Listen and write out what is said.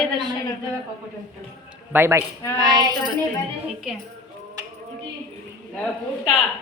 Bye bye. ಏಕೆ?